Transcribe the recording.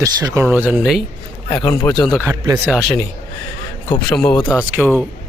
উদ্দেশ্যের কোনো নজর নেই, এখন পর্যন্ত ঘাট প্লেসে আসেনি। খুব সম্ভবত আজকেও।